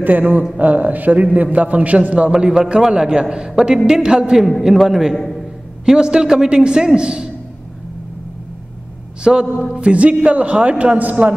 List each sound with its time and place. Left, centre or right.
0.0 s a man's voice: right
2.3 s a man's voice: centre
4.4 s a man's voice: centre
5.1 s a man's voice: centre
5.9 s a man's voice: centre
9.2 s a man's voice: centre; by 11.3 s right